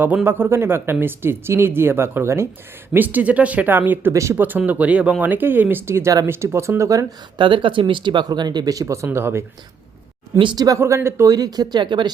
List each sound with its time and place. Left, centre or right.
0.3 s speech: right
2.9 s speech: right
4.1 s speech: right
4.4 s speech: right
7.3 s speech: right
8.3 s speech: right
9.0 s speech: right
10.3 s speech: right
10.8 s speech: right